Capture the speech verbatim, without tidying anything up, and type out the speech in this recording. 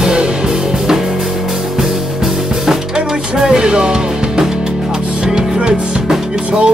And we traded all our secrets. You told.